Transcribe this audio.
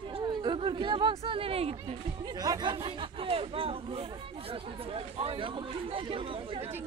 Öbürküne baksana nereye gitti.